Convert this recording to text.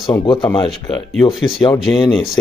Gota Mágica e Oficial Jenny.